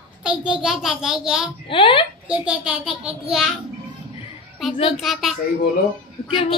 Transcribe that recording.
सही बोलो। क्या?